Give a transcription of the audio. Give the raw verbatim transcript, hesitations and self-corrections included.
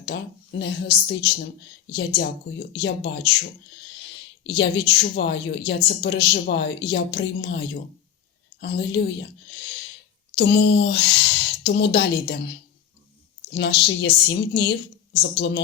Да? Не егоїстичним. Я дякую, я бачу, я відчуваю, я це переживаю, я приймаю. Алелюя. Тому, тому далі йдемо. В нас ще є сім днів заплановано.